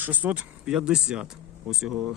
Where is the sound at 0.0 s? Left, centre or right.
Right.